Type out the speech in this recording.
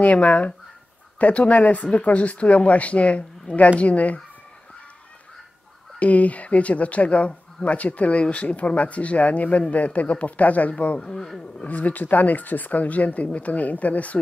Nie ma. Te tunele wykorzystują właśnie gadziny. I wiecie do czego? Macie tyle już informacji, że ja nie będę tego powtarzać, bo z wyczytanych czy skąd wziętych mnie to nie interesuje.